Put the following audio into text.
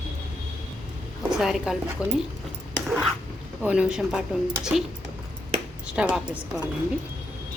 ఒకసారి కలుపుకొని ఓ నిమిషం పాటు ఉంచి స్టవ్ ఆపేసుకోవాలండి.